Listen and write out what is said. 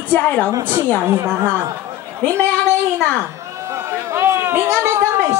遮的人请啊，啦哈，恁欲按呢啦？恁按呢敢会？